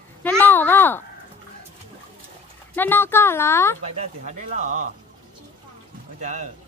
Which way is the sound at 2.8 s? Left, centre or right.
Centre.